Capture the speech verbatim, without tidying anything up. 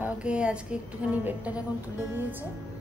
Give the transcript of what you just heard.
আমাকে আজকে একটুখানি বেডটা যখন তুলে দিয়েছে।